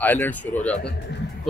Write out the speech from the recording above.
Island शुरू हो जाता है। तो।